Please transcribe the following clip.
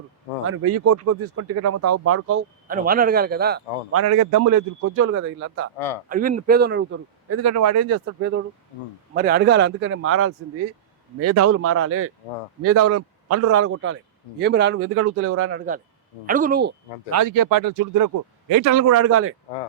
అని 1000 కోట్లు తీసుకొని టికెట్ అమ్ముతావు బాడుకోవు అని వాడిని అడగాలి కదా. వాడిని అడిగే దమ్ము లేదు, కొజ్జోలు కదా వీళ్ళంతా. అడిగి పేదోని అడుగుతారు, ఎందుకంటే వాడు ఏం చేస్తాడు పేదోడు? మరి అడగాలి. అందుకని మారాల్సింది మేధావులు మారాలి, మేధావులను పండ్లు రాలగొట్టాలి. ఏమి రాను ఎందుకు అడుగుతలేవురా అని అడగాలి. అడుగు నువ్వు, రాజకీయ పార్టీలు చుట్టూ తిరగకు, ఎయిటర్లను కూడా అడగాలి.